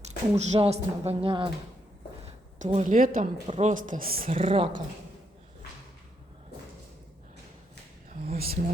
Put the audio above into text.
Ужасно воняє туалетом, просто срака. Ось.